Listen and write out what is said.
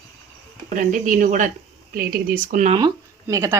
చూడండి, దీన్ని కూడా ప్లేట్కి తీసుకున్నాము. మిగతా.